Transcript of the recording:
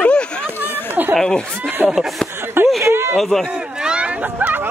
I was like.